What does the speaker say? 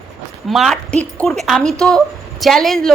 মাঠ ঠিক করবি। আমি তো চ্যালেঞ্জ।